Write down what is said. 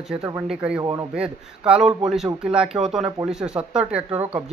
છેતરપિંડી કરી હોવાનો ભેદ કાલોલ પોલીસે ઉકેલી નાખ્યો હતો અને પોલીસે 17 ટ્રેક્ટરો કબજે.